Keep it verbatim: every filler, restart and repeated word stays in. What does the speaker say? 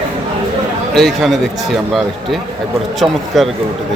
এইখানে দেখছি আমরা আরেকটি একবার চমৎকার গরুটি।